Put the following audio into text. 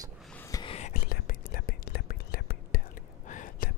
And let me tell you. Let